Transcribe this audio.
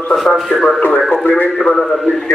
Tanti aperture, complimenti per la trasmissione.